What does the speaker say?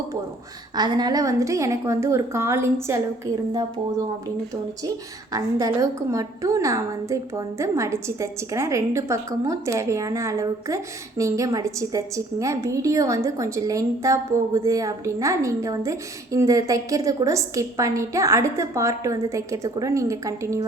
போகிறோம். அதனால் வந்துட்டு எனக்கு வந்து ஒரு 1/4 இன்ச் அளவுக்கு இருந்தால் போதும் அப்படின்னு தோணுச்சு. அந்த அளவுக்கு மட்டும் நான் வந்து இப்போ வந்து மடித்து தைச்சிக்கிறேன். ரெண்டு பக்கமும் தேவையான அளவுக்கு நீங்கள் மடித்து தைச்சிக்கிங்க. வீடியோ வந்து கொஞ்சம் லென்த்தாக போகுது அப்படின்னா நீங்கள் வந்து இந்த தைக்கிறத கூட ஸ்கிப் பண்ணிவிட்டு அடுத்த பார்ட் வந்து தைக்கிறத கூட நீங்கள் கண்டினியூவாக.